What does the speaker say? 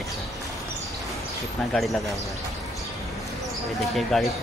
कितना गाड़ी लगा हुआ है। ये देखिए गाड़ी।